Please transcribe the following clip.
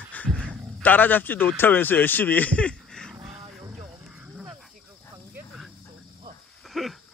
따라잡지도 못하면서 열심히. 와, 여기 엄청난 지금 관계들이 있어, 오빠.